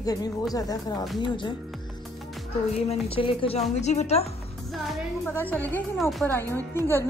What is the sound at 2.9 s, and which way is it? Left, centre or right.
A woman's voice, centre.